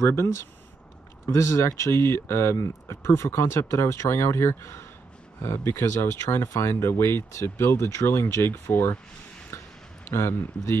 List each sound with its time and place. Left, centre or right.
0.1 s speech: left
9.5 s a sound: left
10.0 s speech: left